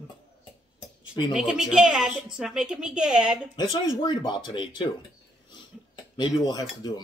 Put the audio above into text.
It's not making me gag. It's not making me gag. That's what I was worried about today, too. Maybe we'll have to do a